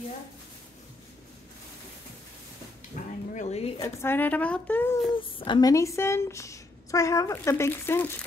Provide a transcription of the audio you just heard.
I'm really excited about this. A mini cinch. So I have the big cinch,